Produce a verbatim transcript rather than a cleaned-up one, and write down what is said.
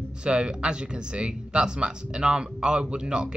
So as you can see, that's max, and I'm, I would not get.